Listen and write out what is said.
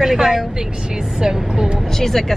Gonna go. I think she's so cool. She's like a